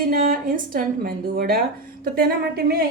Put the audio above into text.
ના ઇન્સ્ટન્ટ મેંદુવડા. તો તેના માટે મેં